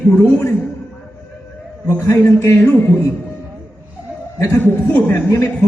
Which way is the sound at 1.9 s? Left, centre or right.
Left.